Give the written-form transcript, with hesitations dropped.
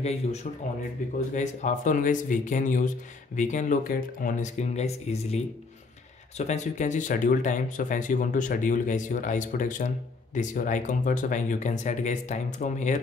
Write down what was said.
Guys, you should on it because guys after on guys we can look at on screen guys easily. So friends, you can see schedule time. So friends, you want to schedule guys your eyes protection, this your eye comfort. So friends, you can set guys time from here.